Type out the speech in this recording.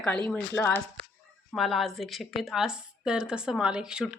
सकाळी म्हटलं आज मला आज एक शक्यत आज तर तसं मला एक शूट.